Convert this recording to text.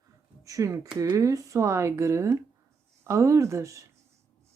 Çünkü su aygırı ağırdır.